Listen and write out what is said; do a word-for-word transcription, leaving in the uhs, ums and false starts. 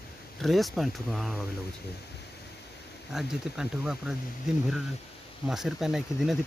Fresh ପାଣି ଠୁକଣା ଲଗେ ଲାଗୁଛେ। ଆଜ ଯେତେ ପାଣି ଠୁକବା ପୁରା ଦିନ ଭର ମାସେର ପାଣି ଏକ ଦିନ।